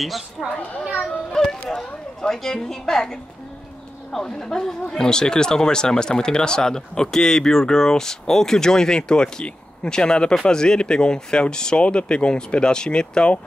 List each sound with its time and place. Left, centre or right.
0.4 s a child's voice: centre
1.3 s speech: centre